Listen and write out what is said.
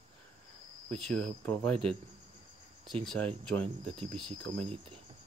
which you have provided since I joined the TBC community.